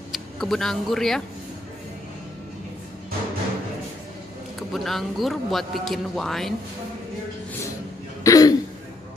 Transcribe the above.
Kebun anggur ya. Kebun anggur buat bikin wine.